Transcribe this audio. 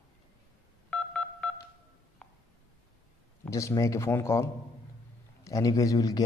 Just make a phone call and you guys will get.